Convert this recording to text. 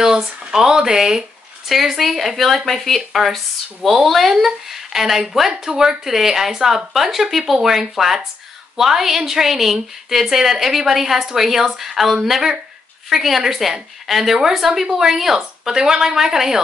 Heels all day. Seriously, I feel like my feet are swollen, and I went to work today and I saw a bunch of people wearing flats. Why in training did it say that everybody has to wear heels? I will never freaking understand. And there were some people wearing heels, but they weren't like my kind of heels.